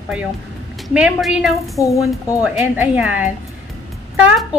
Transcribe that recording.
Pa yung memory ng phone ko. And ayan. Tapos,